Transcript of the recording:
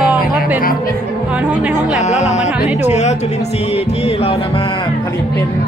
ลองว่าเป็น ห้องในห้องแลบแล้วเรามาทำให้ดู เชื้อจุลินทรีย์ที่เรานำมาผลิตเป็น